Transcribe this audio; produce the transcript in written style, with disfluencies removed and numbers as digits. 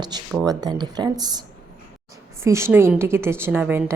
మర్చిపోవద్దండి ఫ్రెండ్స్. ఫిష్ను ఇంటికి తెచ్చిన వెంటనే.